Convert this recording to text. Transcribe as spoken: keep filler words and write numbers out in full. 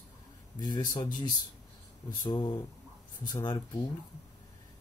viver só disso. Eu sou funcionário público.